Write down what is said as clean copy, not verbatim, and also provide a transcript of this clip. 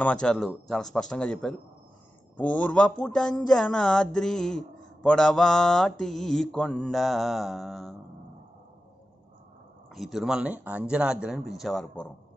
అన్నమాచార్యులు చాలా స్పష్టంగా చెప్పారు. పూర్వపుటంజనాద్రి పొడవాటి కొండ. ఈ తిరుమలని అంజనాద్రి అని పిలిచేవారు పూర్వం.